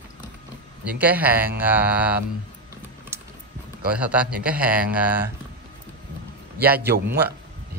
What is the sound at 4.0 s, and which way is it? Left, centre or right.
A man's voice, centre.